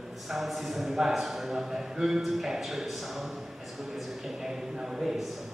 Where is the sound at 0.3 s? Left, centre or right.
Centre.